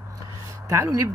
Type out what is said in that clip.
تعالوا نبدأ.